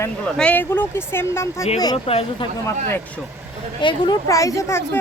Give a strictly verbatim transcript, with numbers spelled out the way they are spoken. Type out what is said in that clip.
ভাই, এগুলো কি সেম দাম থাকবে? এগুলোর প্রাইসও থাকবে মাত্র একশো। এগুলোর প্রাইসও থাকবে।